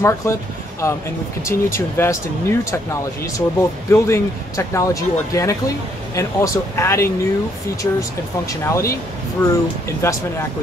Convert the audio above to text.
smartclip, and we've continued to invest in new technologies. So we're both building technology organically and also adding new features and functionality through investment and acquisition.